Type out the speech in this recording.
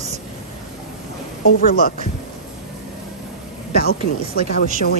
Overlook balconies like I was showing.